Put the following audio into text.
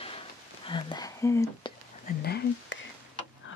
And the head, the neck.